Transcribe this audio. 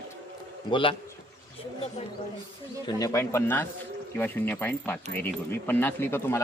बोला. 0.50 किंवा 0.5. Very good. मी 50 लिहितो तुम्हाला.